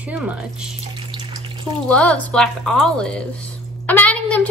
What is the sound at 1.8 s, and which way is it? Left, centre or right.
A woman's voice, centre.